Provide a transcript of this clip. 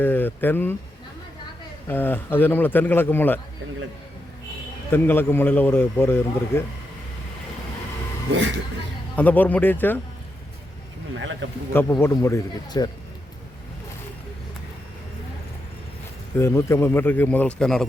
அது நம்மளை தென்கிழக்கு மூலை, தென்கிழக்கு மூலையில் ஒரு போர் இருந்திருக்கு. அந்த போர் முடியாச்சா? மேலே கப்பு போட்டு மூடி இருக்கு. சரி, இது 150 மீட்டருக்கு முதல் ஸ்கேன் நடந்து.